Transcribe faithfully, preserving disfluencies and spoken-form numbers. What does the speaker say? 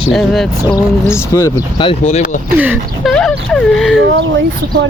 Evet, olabilir. Spor yapın. Hadi voleybola. Vallahi spor.